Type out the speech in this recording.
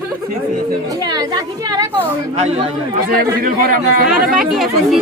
আর বাকি আছে।